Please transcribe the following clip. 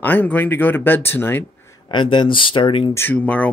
I am going to go to bed tonight, and then starting tomorrow